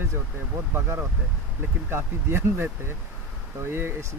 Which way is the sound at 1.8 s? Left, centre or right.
Right.